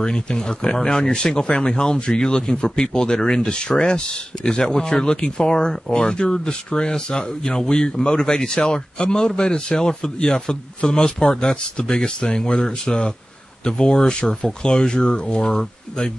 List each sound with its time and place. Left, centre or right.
0.0 s speech: centre